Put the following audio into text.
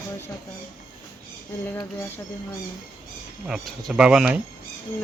বয়স আছে, এর লেগা বিয়া শাদী হয় না। আচ্ছা আচ্ছা, বাবা নাই?